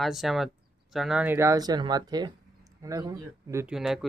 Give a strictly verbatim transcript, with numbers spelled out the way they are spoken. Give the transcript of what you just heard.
આ છે આમાં ચણાની દાળ છે ને માથે શું નાખ્યું? દૂધિયું નાખ્યું.